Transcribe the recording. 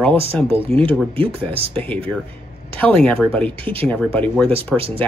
All assembled, you need to rebuke this behavior, telling everybody, teaching everybody where this person's at.